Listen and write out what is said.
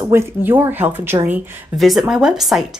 With your health journey, visit my website.